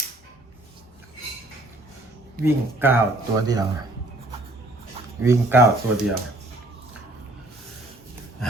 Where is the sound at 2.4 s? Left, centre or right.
Centre.